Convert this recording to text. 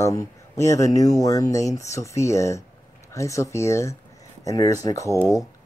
We have a new worm named Sophia. Hi, Sophia. And there's Nicole.